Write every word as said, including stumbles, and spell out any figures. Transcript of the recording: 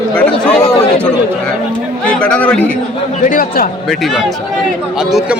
বেটা, ও, ওই যে ছোট বাচ্চা, হ্যাঁ। কি বেটা না বেটি? বেটি বাচ্চা। বেটি বাচ্চা। আর দুধ কেমন?